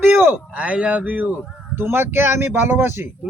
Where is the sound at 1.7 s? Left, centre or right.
Right.